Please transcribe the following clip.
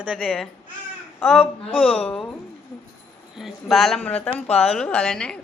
అబ్బో, బాలామృతం పాలు అలానే.